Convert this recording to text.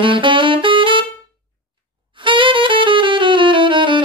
(no speech)